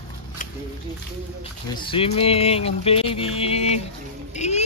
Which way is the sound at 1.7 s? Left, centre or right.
Centre.